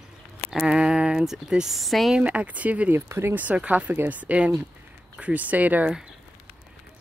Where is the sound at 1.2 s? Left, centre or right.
Centre.